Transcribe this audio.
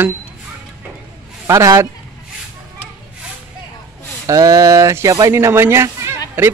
Farhad. Siapa ini namanya?